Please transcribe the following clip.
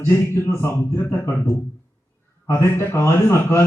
സഞ്ചരിക്കുന്ന സമുദ്രത്തെ കണ്ടു. അതെന്റെ കാല് നക്കാൻ.